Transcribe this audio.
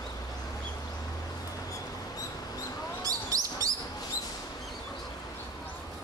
(no speech)